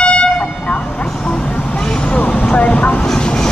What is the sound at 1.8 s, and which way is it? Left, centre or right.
Vehicle, centre.